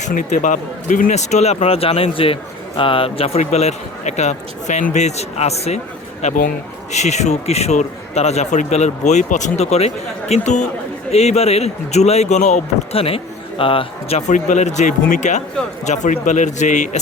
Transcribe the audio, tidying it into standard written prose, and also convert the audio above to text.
প্রদর্শনীতে বা বিভিন্ন স্টলে আপনারা জানেন যে জাফর ইকবালের একটা ফ্যান বেজ আছে এবং শিশু কিশোর তারা জাফর ইকবালের বই পছন্দ করে। কিন্তু এইবারের জুলাই গণ অভ্যুত্থানে জাফর ইকবালের যে ভূমিকা, জাফর ইকবালের যেই